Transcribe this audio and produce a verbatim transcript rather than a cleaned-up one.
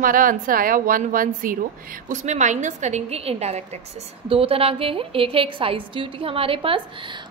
हमारा आंसर आया one one zero, उसमें माइनस करेंगे इनडायरेक्ट टैक्सेस। दो तरह के हैं, एक है एक्साइज ड्यूटी हमारे पास।